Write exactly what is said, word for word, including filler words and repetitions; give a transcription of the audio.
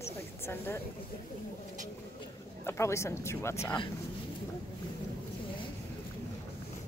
So I can send it. I'll probably send it through WhatsApp.